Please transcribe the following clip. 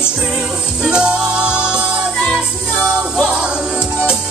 True. Lord, there's no one.